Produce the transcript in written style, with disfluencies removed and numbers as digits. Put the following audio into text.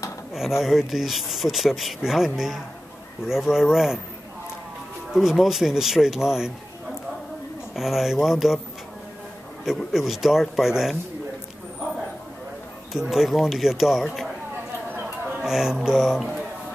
And I heard these footsteps behind me wherever I ran. It was mostly in a straight line, and I wound up, it was dark by then. Didn't take long to get dark. And